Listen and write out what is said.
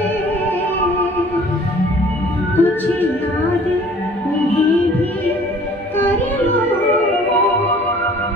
कुछ याद उन्हें भी कर लो।